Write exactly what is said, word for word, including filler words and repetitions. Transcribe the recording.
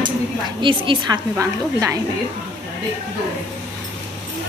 इस इस हाथ में बांध लो, दाएं में।